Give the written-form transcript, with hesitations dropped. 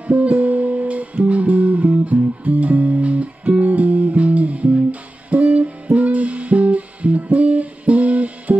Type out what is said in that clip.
(no speech)